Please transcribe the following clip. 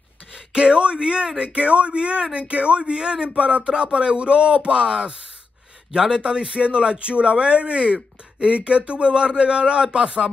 Que hoy vienen, que hoy vienen, que hoy vienen para atrás, para Europa. Ya le está diciendo la chula, baby. ¿Y qué tú me vas a regalar? Pasa.